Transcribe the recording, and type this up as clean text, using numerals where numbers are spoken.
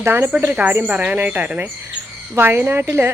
പ്രധാനപ്പെട്ടൊരു കാര്യം പറയാനായിട്ടായിരുന്നേ. വയനാട്ടിൽ